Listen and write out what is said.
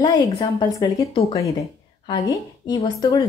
ಎಲ್ಲ ಎಕ್ಸಾಂಪಲ್ಸ್ಗಳಿಗೆ ತೂಕ ಇದೆ. ಹಾಗೆ ಈ ವಸ್ತುಗಳು.